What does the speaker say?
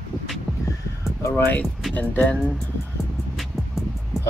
Alright, and then